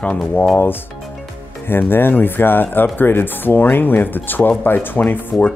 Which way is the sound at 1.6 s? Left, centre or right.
Left.